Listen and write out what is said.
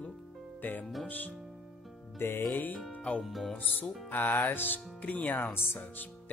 Temos dei almoço às crianças.